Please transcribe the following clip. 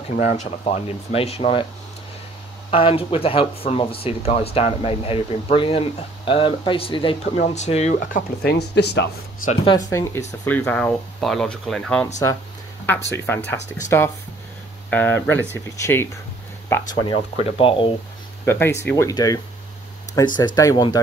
Looking around trying to find information on it, and with the help from obviously the guys down at Maidenhead who've been brilliant, basically they put me onto a couple of things, this stuff. So the first thing is the Fluval Biological Enhancer. Absolutely fantastic stuff, relatively cheap, about 20 odd quid a bottle. But basically what you do, it says day one